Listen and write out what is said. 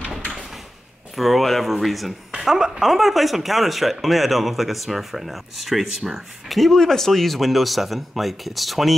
For whatever reason. I'm about to play some Counter-Strike. Maybe I don't look like a Smurf right now. Straight Smurf. Can you believe I still use Windows 7? Like, it's